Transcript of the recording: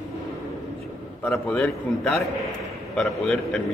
Para poder juntar, para poder terminar.